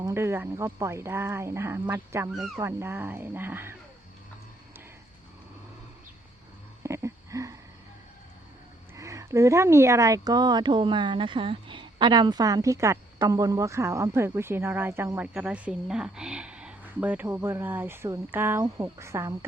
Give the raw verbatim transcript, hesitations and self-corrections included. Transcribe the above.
เดือนก็ปล่อยได้นะคะ มัดจำไว้ก่อนได้นะคะ หรือถ้ามีอะไรก็โทรมานะคะ อดัมฟาร์มพิกัดตำบลบัวขาวอำเภอกุชินารายจังหวัดกาฬสินธุ์นะคะ เบอร์โทรเบอร์ไลน์ศูนย์ เก้า หก สาม